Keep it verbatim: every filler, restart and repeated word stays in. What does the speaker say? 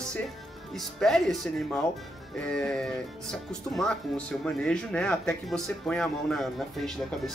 Você espere esse animal é, se acostumar com o seu manejo, né? Até que você ponha a mão na, na frente da cabeça.